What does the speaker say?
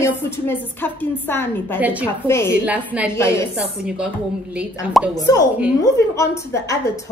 Ngiyophuthumeza isikhaftini sami by the that you cafe. Cooked it last night by yourself when you got home late after work. So moving on to the other.